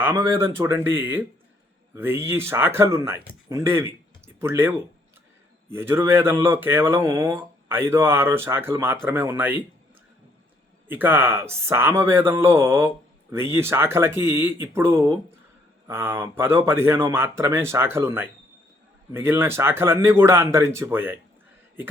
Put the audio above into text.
సామవేదం చూడండి, 1000 శాఖలున్నాయి, ఉండేవి, ఇప్పుడు లేవు. యజుర్వేదంలో కేవలం 5-6 శాఖలు మాత్రమే ఉన్నాయి. ఇక సామవేదంలో 1000 శాఖలకి ఇప్పుడు 10-15 మాత్రమే శాఖలు ఉన్నాయి. మిగిలిన శాఖలన్నీ కూడా అంతరించిపోయాయి. ఇక